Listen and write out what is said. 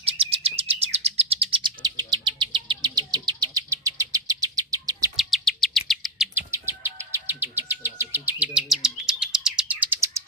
Terus ora ono. Iki gak sekolah siji tapi.